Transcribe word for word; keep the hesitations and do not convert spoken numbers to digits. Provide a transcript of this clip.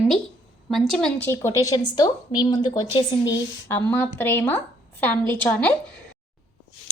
అండి. మంచి మంచి కొటేషన్స్తో మీ ముందుకు వచ్చేసింది అమ్మ ప్రేమ ఫ్యామిలీ ఛానల్.